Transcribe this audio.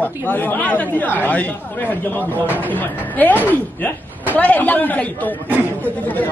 Ĩni. Tũreheria hunjia itũ.